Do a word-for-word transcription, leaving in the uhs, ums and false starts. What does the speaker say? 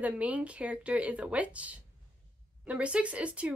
The main character is a witch. Number six is To